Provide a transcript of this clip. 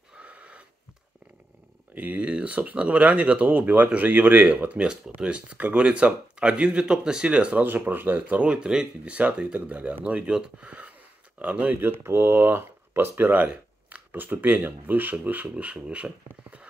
И, собственно говоря, они готовы убивать уже евреев в отместку. То есть, как говорится, один виток насилия сразу же порождает второй, третий, десятый и так далее. Оно идет по спирали, по ступеням, выше, выше, выше, выше.